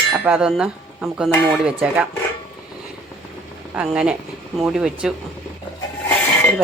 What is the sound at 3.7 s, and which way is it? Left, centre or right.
Speech, centre.